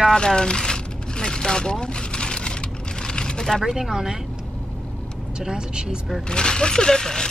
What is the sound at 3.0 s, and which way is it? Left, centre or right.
Vehicle, centre.